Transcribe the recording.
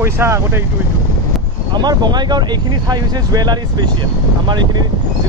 পইচা আগতে এইটো। আমাৰ বঙাইগাঁৱৰ এইখিনি ঠাই হৈছে জুৱেলাৰী স্পেচিয়েল। আমাৰ এইখিনি।